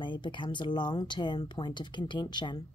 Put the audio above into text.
Becomes a long-term point of contention.